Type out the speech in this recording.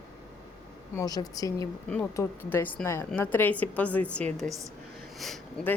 Може, в ціні, ну тут десь на третій позиції десь.